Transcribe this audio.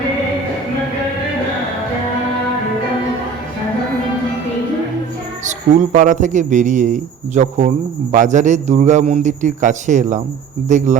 School পাড়া থেকে বেরিয়েই যখন বাজারের দুর্গা মন্দিরটির কাছে এলাম, দেখলাম।